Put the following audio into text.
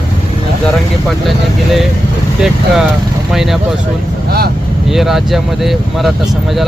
जरांगे पाटलांनी गेले कित्येक महिन्यापासून हे राज्यामध्ये मराठा समाजाला.